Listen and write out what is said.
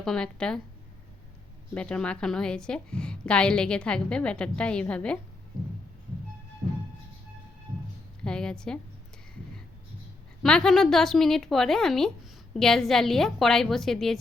এরকম একটা ব্যাটার মাখানো হয়েছে, গায়ে লেগে থাকবে ব্যাটারটা এইভাবে হয়ে গেছে। মাখানোর 10 মিনিট পরে আমি গ্যাস জ্বালিয়ে কড়াই বসিয়ে দিয়েছি।